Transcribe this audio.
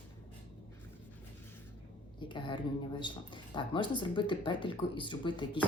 Яка гарнюня вийшла. Так, можна зробити петельку і зробити якийсь.